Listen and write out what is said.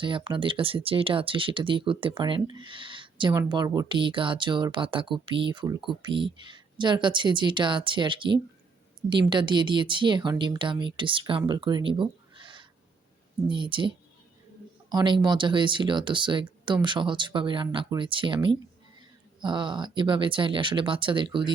আপনাদের কাছে যেটা আছে সেটা দিয়ে করতে পারেন, যেমন বরবটি, গাজর, পাতাকপি, ফুলকপি, যার কাছে যেটা আছে আর কি। ডিমটা দিয়ে দিয়েছি, এখন ডিমটা আমি একটু স্ক্রাম্বল করে নিব। এই যে অনেক মজা হয়েছিল, অথচ একদম সহজভাবে রান্না করেছি আমি। এভাবে চাইলে আসলে বাচ্চাদেরকেও।